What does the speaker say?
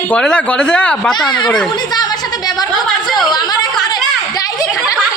ঘরে যা, ঘরে যা, বাতা আনা করে। উনি যা আমার সাথে ব্যবহার করছো, আমার একেবারে ডায়েরি।